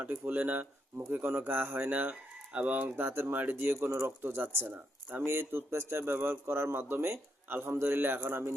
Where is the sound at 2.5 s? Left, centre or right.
Centre.